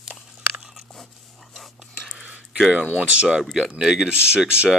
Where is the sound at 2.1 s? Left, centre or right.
Right.